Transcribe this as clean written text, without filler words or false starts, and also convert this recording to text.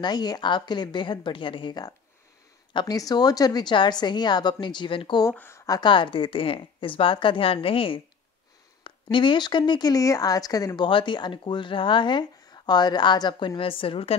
बनाइए, आपके लिए बेहद बढ़िया रहेगा। अपनी सोच और विचार से ही आप अपने जीवन को आकार देते हैं, इस बात का ध्यान रहे। निवेश करने के लिए आज का दिन बहुत ही अनुकूल रहा है और आज आपको इन्वेस्ट ज़रूर करना।